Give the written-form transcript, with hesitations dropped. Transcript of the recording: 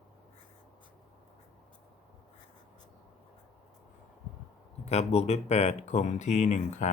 นะครับบวกด้วย 8 คงที่ 1 ครั้ง